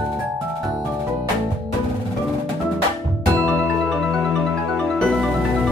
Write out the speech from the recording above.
(no speech)